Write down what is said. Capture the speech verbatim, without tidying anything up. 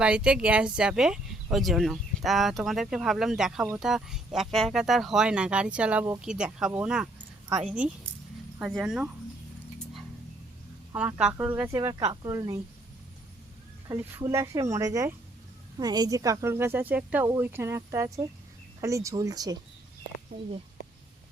বাড়িতে গ্যাস যাবে ওই জন্য। তা তোমাদেরকে ভাবলাম দেখাবো, তা একা একা তার হয় না, গাড়ি চালাবো কি দেখাবো না, হয়নি ওই জন্য। আমার কাঁকরোল গাছে এবার কাঁকরোল নেই, খালি ফুল আসে মরে যায়। হ্যাঁ, এই যে কাঁকরোল গাছ আছে একটা, ওইখানে একটা আছে, খালি ঝুলছে এই যে।